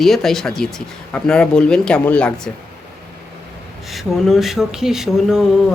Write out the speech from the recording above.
দিয়ে তাই সাজিয়েছি। আপনারা বলবেন কেমন লাগছে। শোনো সখী শোনো।